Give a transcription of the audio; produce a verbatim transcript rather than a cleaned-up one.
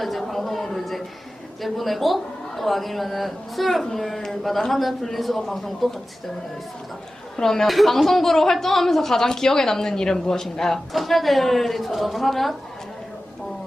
이제 방송으로 이제 내보내고 또 아니면은 수요일 금요일마다 하는 분리수거 방송도 같이 내보내고 있습니다. 그러면 방송부로 활동하면서 가장 기억에 남는 일은 무엇인가요? 선배들이 졸업을 하면 어,